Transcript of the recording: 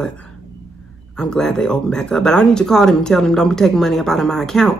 But I'm glad they opened back up. But I need to call them and tell them don't be taking money up out of my account.